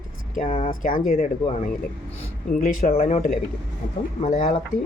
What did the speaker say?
Scan ചെയ്തെടുക്കുകയാണെങ്കിൽ ഇംഗ്ലീഷിലുള്ള not ലഭിക്കും. അപ്പം മലയാളത്തിൽ.